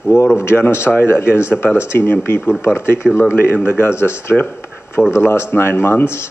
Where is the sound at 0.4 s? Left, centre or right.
Left.